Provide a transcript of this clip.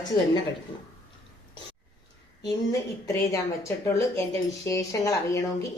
തന്നെ കഴിക്കണം. ഇന്ന് ഇത്രയേ ഞാൻ വെച്ചിട്ടുള്ളൂ. എന്റെ വിശേഷങ്ങൾ അറിയണമെങ്കിൽ.